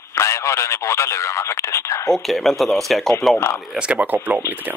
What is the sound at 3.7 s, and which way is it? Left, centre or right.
Speech, centre.